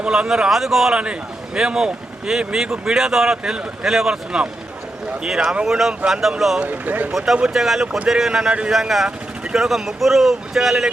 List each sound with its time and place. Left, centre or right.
0.0 s speech: centre
6.6 s speech: right
7.1 s speech: centre
8.7 s speech: centre